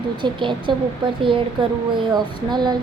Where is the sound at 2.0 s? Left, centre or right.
Centre.